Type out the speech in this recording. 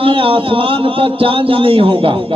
में आसमान पर चांद ही नहीं होगा।